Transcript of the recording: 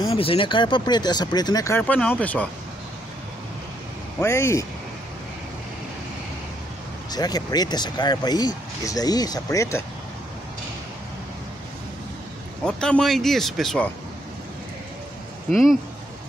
Isso aí não é carpa preta. Essa preta não é carpa não, pessoal. Olha aí. Será que é preta essa carpa aí? Esse daí? Essa preta? Olha o tamanho disso, pessoal.